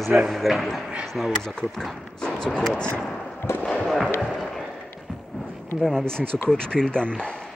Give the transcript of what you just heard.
Znowu nie da rady. Znowu za krótka. Zu kurz. Und wenn man ein bisschen zu kurz spielt, dann